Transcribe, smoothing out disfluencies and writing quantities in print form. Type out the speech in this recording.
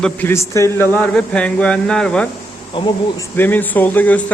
Burada pristellalar ve penguenler var. Ama bu demin solda göster.